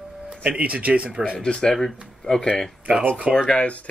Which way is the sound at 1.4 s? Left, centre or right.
Left.